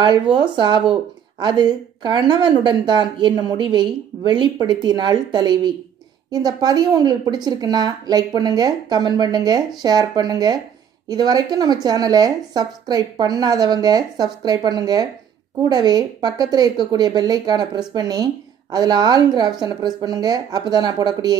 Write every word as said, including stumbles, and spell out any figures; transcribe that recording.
வாழ்வோ சாவோ அது கணவனுடன் தான் என்னும் முடிவை வெளிப்படுத்தினாள் தலைவி. இந்த பதிவு உங்களுக்கு பிடிச்சிருக்குன்னா லைக் பண்ணுங்க, கமெண்ட் பண்ணுங்க, ஷேர் பண்ணுங்க. இது வரைக்கும் நம்ம சேனலை சப்ஸ்கிரைப் பண்ணாதவங்க சப்ஸ்கிரைப் பண்ணுங்க. கூடவே பக்கத்தில் இருக்கக்கூடிய பெல் ஐக்கானை ப்ரெஸ் பண்ணி அதில் ஆளுங்கிற ஆப்ஷனை ப்ரெஸ் பண்ணுங்க. அப்போ தான் நான் போடக்கூடிய